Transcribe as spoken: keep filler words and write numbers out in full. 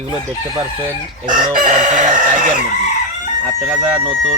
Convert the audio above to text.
এগুলো দেখতে পারছেন, এগুলো অরিজিনাল টাইগার মুরগি। আপনারা যারা নতুন।